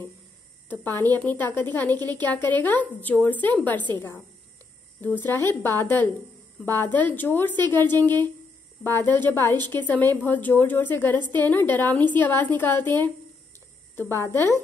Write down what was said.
तो पानी अपनी ताकत दिखाने के लिए क्या करेगा? जोर से बरसेगा। दूसरा है बादल। बादल जोर से गरजेंगे। बादल जब बारिश के समय बहुत जोर जोर से गरजते हैं ना, डरावनी सी आवाज निकालते हैं, तो बादल।